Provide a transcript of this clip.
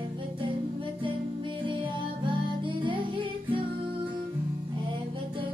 वतन वतन मेरे आबाद रहे तू, ऐ वतन।